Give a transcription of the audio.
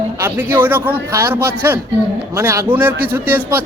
আপনি কি ওই রকম ফায়ার পাচ্ছেন, মানে আগুনের কিছু তেজ পাচ্ছেন?